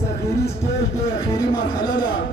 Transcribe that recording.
اخیری سټیج دی، اخیری مرحله ده.